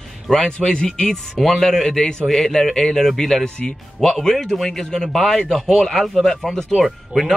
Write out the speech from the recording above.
Ryan Swayze, he eats one letter a day, so he ate letter A, letter B, letter C. What we're doing is gonna buy the whole alphabet from the store.